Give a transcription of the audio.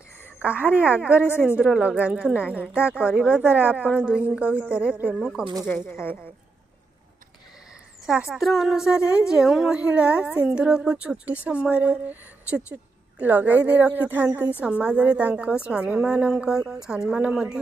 କାହାରି ଆଗରେ ସିନ୍ଦୁର ଲଗାନ୍ତୁ ନାହିଁ। ତା କରିବା ଦ୍ୱାରା ଆପଣ ଦୁହିଁଙ୍କ ଭିତରେ ପ୍ରେମ କମିଯାଇଥାଏ। ଶାସ୍ତ୍ର ଅନୁସାରେ ଯେଉଁ ମହିଳା ସିନ୍ଦୁରକୁ ଛୁଟି ସମୟରେ ଲଗାଇ ଦେଇ ରଖିଥାନ୍ତି, ସମାଜରେ ତାଙ୍କ ସ୍ୱାମୀମାନଙ୍କ ସମ୍ମାନ ମଧ୍ୟ।